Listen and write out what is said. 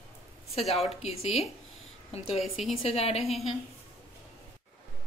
सजावट कीजिए। हम तो ऐसे ही सजा रहे हैं।